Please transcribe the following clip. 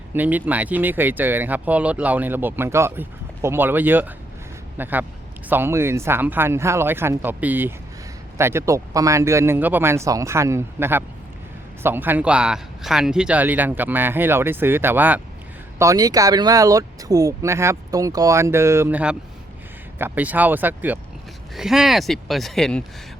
ในมิตหมายที่ไม่เคยเจอนะครับ เพราะรถเราในระบบมันก็ผมบอกเลยว่าเยอะ นะครับ 23,500 คันต่อปี แต่จะตกประมาณเดือนหนึ่งก็ประมาณ 2,000 นะครับ 2,000 กว่าคันที่จะ rerun กลับมาให้เราได้ซื้อ แต่ว่า ตอนนี้กลายเป็นว่ารถถูกนะครับ ตรงกรเดิมนะครับ กลับไปเช่าสักเกือบ 50%